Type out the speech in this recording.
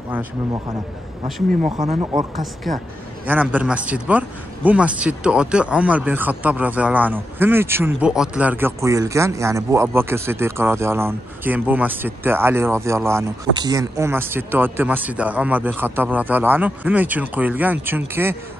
Mana shu mehmonxona. Mana shu mehmonxonani orqasiga yana bir masjid bor. Bu masjidni oti Umar bin Xattob roziyallohu anhu. Nima uchun bu otlarga qo'yilgan? Ya'ni bu Abu Bakr Siddiq roziyallohu anhu, keyin bu masjidda Ali roziyallohu anhu, keyin u masjidni oti Masjid Umar bin Xattob roziyallohu anhu. Nima uchun qo'yilgan? Chunki